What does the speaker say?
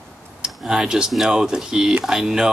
And I just know that I know.